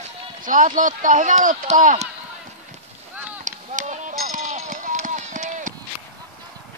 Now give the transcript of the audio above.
Saat Lotta, hyvä Lotta!